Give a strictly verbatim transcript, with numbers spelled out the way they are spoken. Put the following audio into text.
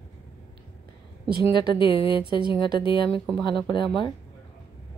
ঝিঙ্গাটা দিয়ে দিয়েছে। ঝিঙ্গাটা দিয়ে আমি খুব ভালো করে আবার।